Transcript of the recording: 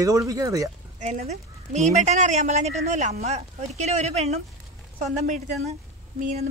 പഠിപ്പിക്കാൻ അറിയാം. എന്നത് മീൻ വെട്ടാൻ അറിയാൻ പാടിഞ്ഞിട്ടൊന്നുമല്ല. അമ്മ ഒരിക്കലും ഒരു പെണ്ണും സ്വന്തം വീട്ടിൽ ചെന്ന് മീനൊന്നും.